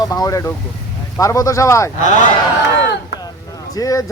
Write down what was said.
ভাঙড়ে ঢুকবো। পারবো তো সবাই? যে।